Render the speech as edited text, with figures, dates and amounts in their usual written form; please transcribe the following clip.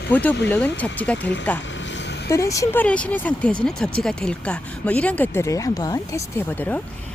보도블록은 접지가 될까? 또는 신발을 신은 상태에서는 접지가 될까? 뭐 이런 것들을 한번 테스트해 보도록.